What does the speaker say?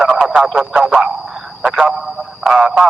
ประชาชนจังหวัดนะครับทราบ